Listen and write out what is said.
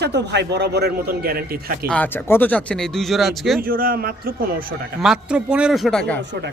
তো ভাই বরাবরের মতন গ্যারান্টি থাকে। আচ্ছা, কত চাচ্ছেন এই দুই জোড়া আজকে? দুই জোড়া মাত্র 1500 টাকা। মাত্র 1500 টাকা। 1500 টাকা।